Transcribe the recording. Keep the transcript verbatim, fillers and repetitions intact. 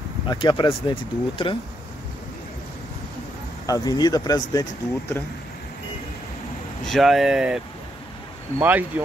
Aqui é a Presidente Dutra, Avenida Presidente Dutra. Já é mais de